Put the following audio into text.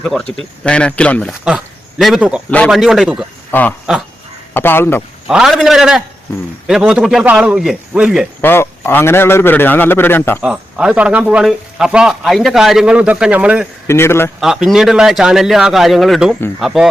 കുറച്ചിട്ട്. എങ്ങനെ കിലോൻ മേല? ആ, ലൈവ് തൂക്കം. ആ വണ്ടി കൊണ്ടുപോയി തൂക്കുക. അപ്പൊ ആളുണ്ടാവും. ആള് പിന്നെ വരാതെ പിന്നെ പോത്ത് കുട്ടികൾക്ക് ആള് ഇല്ലേ, വരില്ലേ? അപ്പൊ അങ്ങനെയുള്ള ഒരു പരിപാടിയാണ്, നല്ല പരിപാടിയാണ് ട്ടാ. ആ, അത് തുടങ്ങാൻ പോവാണ്. അപ്പൊ അതിന്റെ കാര്യങ്ങളും ഇതൊക്കെ നമ്മള് പിന്നീടുള്ള ചാനലിൽ ആ കാര്യങ്ങൾ ഇടും. അപ്പൊ.